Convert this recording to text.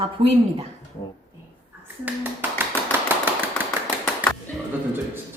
보입니다. 네, 박수. 어쨌든.